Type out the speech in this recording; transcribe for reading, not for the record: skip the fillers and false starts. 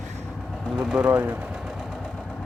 Забираю.